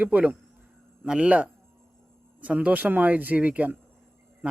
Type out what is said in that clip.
പോലും നല്ല സന്തോഷമായി ജീവിക്കാൻ.